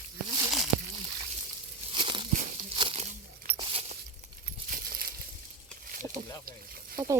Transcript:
เราต้อง